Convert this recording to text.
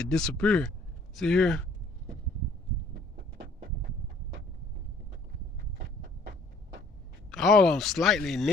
Disappear. See here? All of them slightly.